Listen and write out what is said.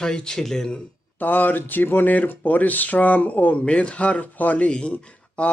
ছিলেন। তার জীবনের পরিশ্রম ও মেধার ফলেই।